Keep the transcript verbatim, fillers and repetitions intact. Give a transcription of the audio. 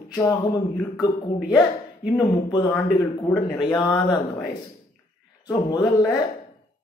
உற்சாகமும் இருக்கக்கூடிய இன்னும் முப்பது ஆண்டுகள் கூட நிறையாத அந்த வயசு. ஸோ முதல்ல.